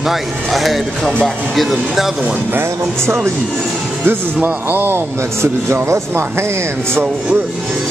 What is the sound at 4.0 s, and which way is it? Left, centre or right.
A man's voice, right.